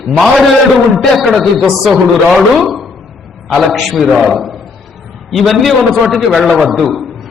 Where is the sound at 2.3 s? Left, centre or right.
Centre.